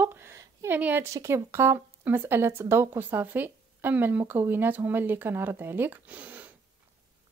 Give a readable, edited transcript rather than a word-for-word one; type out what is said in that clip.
يعني هادشي كيبقى مسألة ذوق وصافي، اما المكونات هما اللي كنعرض عليك.